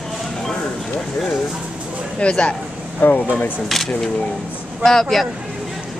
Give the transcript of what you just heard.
Red hair. Who is that? Oh, that makes sense. It's Hayley Williams. Oh, yep.